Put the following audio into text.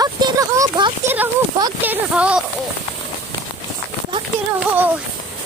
भागते रहो, भागते रहो, भागते रहो, भागते रहो।